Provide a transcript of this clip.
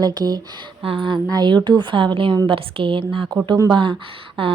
నా YouTube family మెంబర్స్కి, నా కుటుంబ.